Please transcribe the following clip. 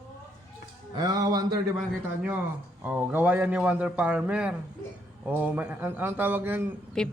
Ayun mga Wonder, di ba nakita nyo? Oh, gawa yan ni Wonder Farmer. Oh, anong tawag yan?